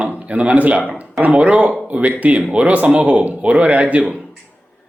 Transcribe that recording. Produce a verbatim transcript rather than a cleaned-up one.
എന്ന് മനസ്സിലാക്കണം. കാരണം ഓരോ വ്യക്തിയും ഓരോ സമൂഹവും ഓരോ രാജ്യവും.